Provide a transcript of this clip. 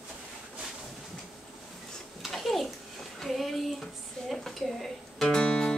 Okay, ready, set, go.